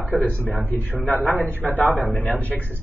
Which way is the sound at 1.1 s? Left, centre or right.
Right.